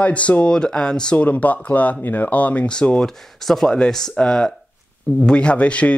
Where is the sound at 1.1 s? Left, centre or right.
Left.